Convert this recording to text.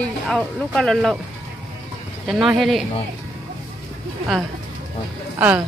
Lúc có là lộ cho nó hết đi.